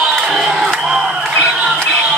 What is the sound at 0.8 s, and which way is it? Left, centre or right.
Crowd, centre.